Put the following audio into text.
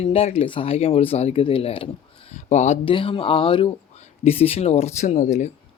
Indirectly സഹായിക്കാൻ പോലും സാധിക്കത്തില്ലായിരുന്നു. അപ്പോൾ അദ്ദേഹം ആ ഒരു ഡിസിഷനിൽ ഉറച്ചു നിന്നതിൽ.